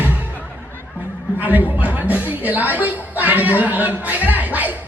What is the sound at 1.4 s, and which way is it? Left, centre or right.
A woman's voice, right.